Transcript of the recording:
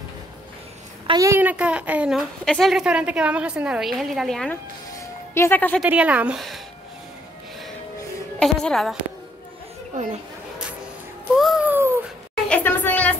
Ahí hay una... No, ese es el restaurante que vamos a cenar hoy, es el italiano. Y esta cafetería la amo. Está cerrada. Bueno. Estamos en la